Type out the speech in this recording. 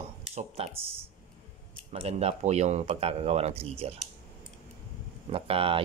Soft touch. Maganda po yung pagkakagawa ng trigger. Naka